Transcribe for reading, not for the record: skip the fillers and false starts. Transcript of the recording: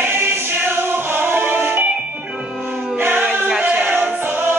Ooh, I just got chills.